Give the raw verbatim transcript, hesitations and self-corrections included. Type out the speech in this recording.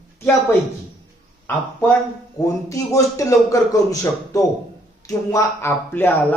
त्यापैकी आपण कोणती गोष्ट लवकर करू शकतो किंवा आपल्याला.